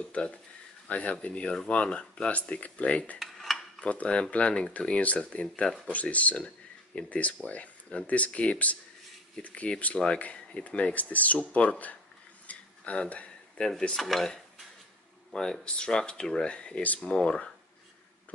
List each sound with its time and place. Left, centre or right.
0.0 s speech: left
3.2 s cutlery: centre
3.8 s speech: left
12.4 s a sound: left
13.6 s speech: centre
13.9 s speech: centre
15.3 s speech: centre